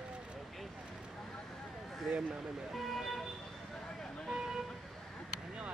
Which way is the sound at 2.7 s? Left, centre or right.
Centre.